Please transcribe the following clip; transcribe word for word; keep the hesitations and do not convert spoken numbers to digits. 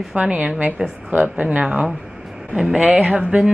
Funny and make this clip, and now I may have been.